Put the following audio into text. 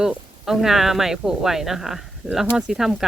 เอางาใหม่โผล่ไว้นะคะ แล้วเราสิทำก